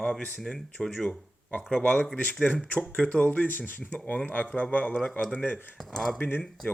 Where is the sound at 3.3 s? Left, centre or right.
Left.